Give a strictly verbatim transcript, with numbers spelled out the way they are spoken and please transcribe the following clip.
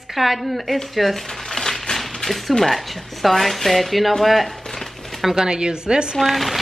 Cotton, it's just, it's too much. So I said, you know what? I'm gonna use this one.